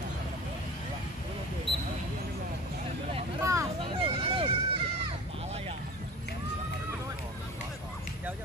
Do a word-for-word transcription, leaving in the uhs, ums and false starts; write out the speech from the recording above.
Pas.